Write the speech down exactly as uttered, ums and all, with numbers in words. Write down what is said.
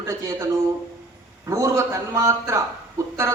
చేతను పూర్వ తన్మాత్ర ఉత్తర.